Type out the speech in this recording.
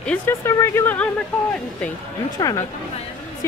It's just a regular recording thing. I'm trying to